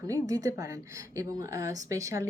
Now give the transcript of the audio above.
দিতে পারেন এবং স্পেশালি।